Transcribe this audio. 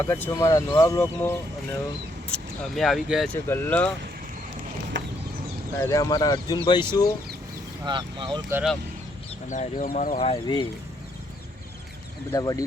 સ્વાગત છે અમારા નવા બ્લોગમાં અને અમે આવી ગયા છે ગલ્લા. અરે અમારા અર્જુનભાઈ શું. હા, માહોલ ગરમ. અને આ રહ્યો અમારો હાઈવે. બધા વડીલ.